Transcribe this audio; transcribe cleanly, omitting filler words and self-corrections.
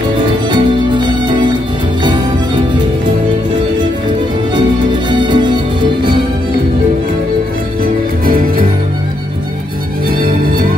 (no speech)